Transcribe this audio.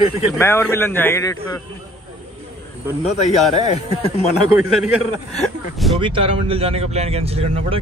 मैं और मिलन जाएंगे डेट पर। दोनों तैयार है, मना कोई से नहीं कर रहा। तो भी तारामंडल जाने का प्लान कैंसिल करना पड़ा।